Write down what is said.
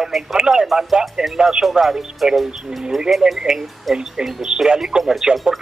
Aumentar la demanda en los hogares, pero disminuir en industrial y comercial, porque